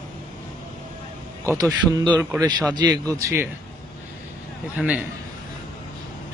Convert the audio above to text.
কত সুন্দর করে সাজিয়ে গুছিয়ে এখানে।